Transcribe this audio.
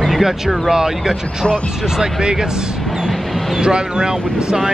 You got your trucks just like Vegas, driving around with the sign.